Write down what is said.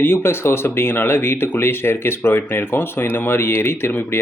Duplex house அப்படிங்கிறனால வீட்டுக்குள்ளேயே stair case provide பண்ணியிருக்கோம். ஸோ இந்த மாதிரி ஏறி திரும்ப இப்படி.